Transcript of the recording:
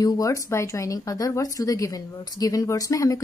New words by joining other words to the given words. Given words में हमें।